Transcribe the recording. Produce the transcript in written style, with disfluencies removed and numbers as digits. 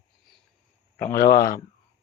Pangalawa,